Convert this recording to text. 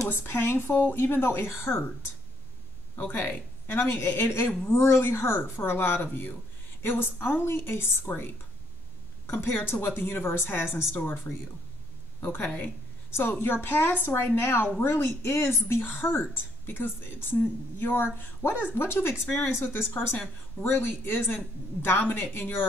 Was painful, even though it hurt, okay? And I mean, it really hurt for a lot of you. It was only a scrape compared to what the universe has in store for you, okay? So your past right now really is the hurt, because it's your, what you've experienced with this person really isn't dominant in your